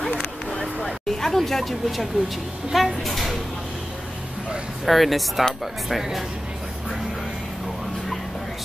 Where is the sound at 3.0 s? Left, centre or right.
Centre.